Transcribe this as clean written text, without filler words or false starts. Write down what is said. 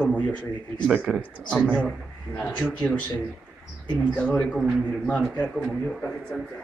Como yo soy de Cristo. De Cristo. Señor, yo quiero ser imitador como mi hermano, que era como yo.